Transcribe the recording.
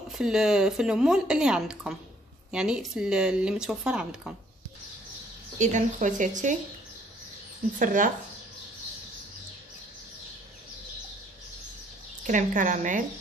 في ال moule اللي عندكم، يعني في اللي متوفر عندكم. إذا خواتاتي نفرغ crème caramel.